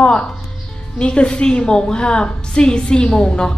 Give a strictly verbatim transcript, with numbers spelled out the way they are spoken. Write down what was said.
นี่ก็สี่โมงห้าสี่สี่โมงเนาะ.